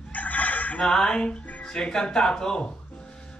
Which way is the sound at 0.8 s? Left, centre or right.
Left.